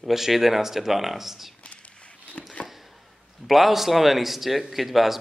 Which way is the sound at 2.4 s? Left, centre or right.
Left.